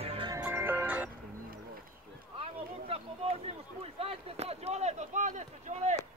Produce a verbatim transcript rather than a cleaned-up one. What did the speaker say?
Ajmo, Luka, pomozi mu, spuj, izađite sad, Đole, do dvadeset, Đole!